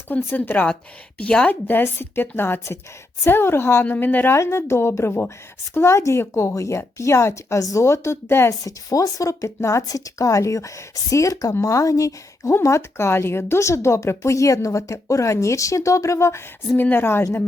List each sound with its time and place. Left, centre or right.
0.1 s speech: left
1.2 s a woman's voice: centre
1.5 s a woman's voice: left
3.2 s a woman's voice: left
4.4 s a woman's voice: left
8.6 s speech: left
12.5 s speech: left
16.7 s a woman's voice: left